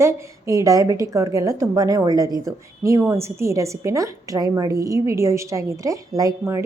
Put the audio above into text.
ಈ ಡಯಾಬಿಟಿಕ್ ಅವ್ರಿಗೆಲ್ಲ ತುಂಬಾ ಒಳ್ಳೆಯದಿದು. ನೀವು ಒಂದ್ಸತಿ ಈ ರೆಸಿಪಿನ ಟ್ರೈ ಮಾಡಿ. ಈ ವಿಡಿಯೋ ಇಷ್ಟ ಆಗಿದ್ದರೆ ಲೈಕ್ ಮಾಡಿ.